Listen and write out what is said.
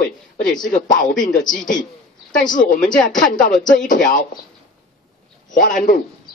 而且是一个保命的基地。但是我们现在看到的这一条华南路。